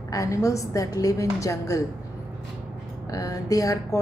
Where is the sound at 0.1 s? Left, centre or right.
Left.